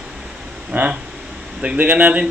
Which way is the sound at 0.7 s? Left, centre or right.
Right.